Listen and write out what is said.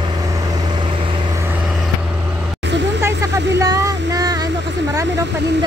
So doon tayo sa kabila na ano kasi marami daw paninda.